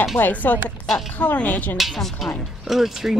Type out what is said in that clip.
That way, so it's a coloring agent of some kind. Oh, it's